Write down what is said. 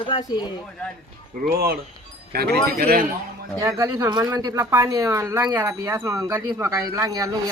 Road. काँक्रिटीकरण. या गलीसमा मन तिथला पाणी लांग्याला बी असं गलीसमा काही लांग्या लुंग्या.